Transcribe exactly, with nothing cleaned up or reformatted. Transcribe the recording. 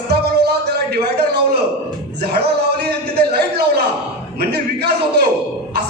रस्ता बनवला, त्याला डिवायडर लावलं, झाडं लावली आणि तिथे लाईट लावला, म्हणजे विकास होतो. असं.